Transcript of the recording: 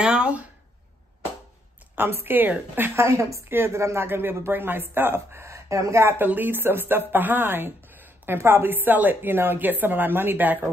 Now, I'm scared. I am scared that I'm not going to be able to bring my stuff. And I'm going to have to leave some stuff behind and probably sell it, you know, and get some of my money back.